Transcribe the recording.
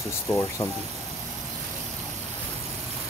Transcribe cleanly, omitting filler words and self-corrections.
Store or something.